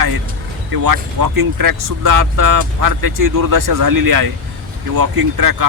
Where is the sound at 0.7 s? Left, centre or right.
Right.